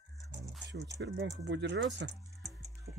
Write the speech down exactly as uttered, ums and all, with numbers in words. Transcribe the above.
Вот, все, теперь бонка будет держаться. Сколько